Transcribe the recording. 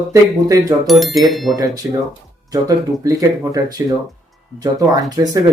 প্রত্যেক বুথে যত ডেথ ভোটার ছিল, যত ডুপ্লিকেট ভোটার ছিল, যত আনট্রেসেবল।